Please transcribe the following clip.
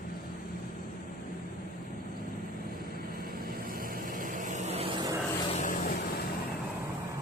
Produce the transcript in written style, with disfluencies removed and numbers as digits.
(no speech)